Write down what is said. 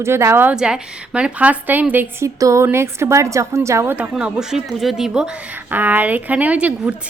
পুজো দেওয়াও যায়, মানে ফার্স্ট টাইম দেখছি। তো নেক্সট বার যখন যাব তখন অবশ্যই পুজো দিব। আর এখানে ওই যে ঘুরছে।